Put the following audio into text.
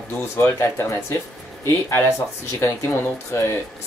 12 volts alternatif. Et à la sortie, j'ai connecté mon autre.